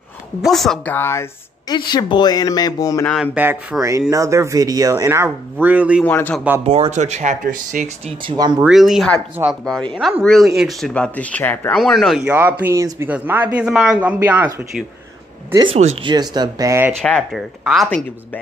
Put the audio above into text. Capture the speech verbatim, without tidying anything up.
What's up, guys? It's your boy Anime Boom, and I'm back for another video, and I really want to talk about Boruto chapter sixty-two. I'm really hyped to talk about it, and I'm really interested about this chapter. I want to know your opinions, because my opinions, I'm gonna be honest with you, this was just a bad chapter. I think it was bad.